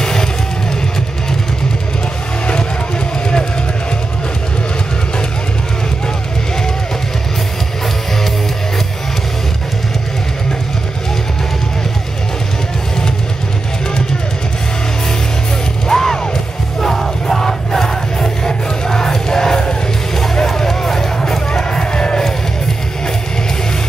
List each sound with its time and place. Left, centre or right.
0.0 s music: centre
15.9 s music: centre